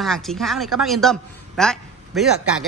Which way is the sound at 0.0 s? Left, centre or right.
Centre.